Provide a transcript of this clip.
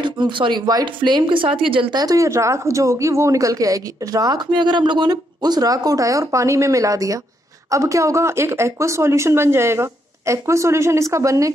White flame के साथ ये जलता है तो ये राख जो होगी वो निकल के आएगी। राख में अगर हम लोगों ने उस राख को उठाया और पानी में मिला दिया, अब क्या होगा, एक एक्वस सॉल्यूशन बन जाएगा। एक्वस सॉल्यूशन इसका बनने।